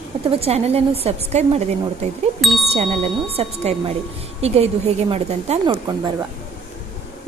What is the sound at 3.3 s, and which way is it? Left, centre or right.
A woman's voice, right.